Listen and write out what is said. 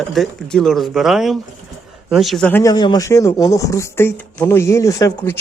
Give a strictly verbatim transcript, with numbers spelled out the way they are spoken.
Де- Діло розбираємо. Значить, заганяв я машину, воно хрустить, воно еле все включає.